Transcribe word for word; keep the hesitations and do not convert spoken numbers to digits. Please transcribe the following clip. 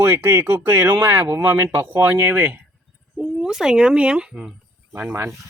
ยเกยก็เกยลงมาผมว่ามันปลาคอไงเว้ย อู้ใส่งามแฮง อืมมันมัน